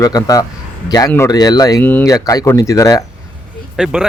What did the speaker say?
ಬೇಕಂತ ಗ್ಯಾಂಗ್ ನೋಡ್ರಿ, ಎಲ್ಲ ಹೆಂಗೆ ಕಾಯ್ಕೊಂಡು ನಿಂತಿದ್ದಾರೆ. ಏಯ್ ಬರ್ರ.